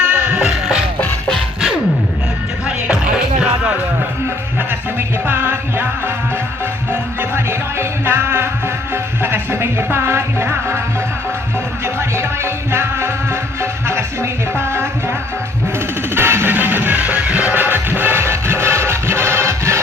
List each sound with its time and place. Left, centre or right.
0.0 s music: centre
2.6 s music: centre
4.9 s music: right
11.9 s music: right
16.1 s music: right